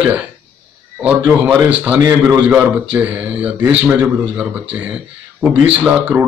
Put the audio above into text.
क्या है? और जो हमारे स्थानीय बेरोजगार बच्चे हैं या देश में जो बेरोजगार बच्चे हैं, वो 20 लाख करोड़।